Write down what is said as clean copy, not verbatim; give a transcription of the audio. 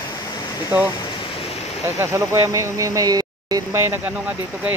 Ito. Kasalukuyan may nag-ano nga dito, guys.